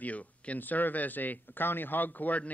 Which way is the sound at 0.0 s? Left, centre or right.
Left.